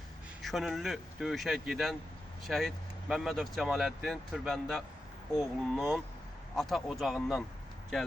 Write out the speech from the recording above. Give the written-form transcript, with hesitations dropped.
Könüllü döyüşə gedən şəhid Məmmədov Cəmaləddin Türbəndə oğlunun ata ocağından.